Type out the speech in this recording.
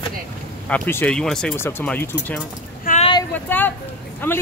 I appreciate it. You want to say what's up to my YouTube channel? Hi, what's up? I'm gonna